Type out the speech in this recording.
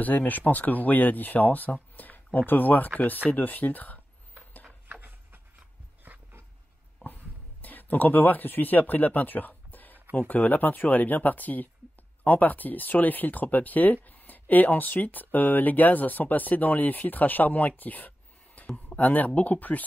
Mais je pense que vous voyez la différence, hein. On peut voir que ces deux filtres. Donc on peut voir que celui-ci a pris de la peinture. Donc la peinture, elle est bien partie en partie sur les filtres papier. Et ensuite, les gaz sont passés dans les filtres à charbon actif. Un air beaucoup plus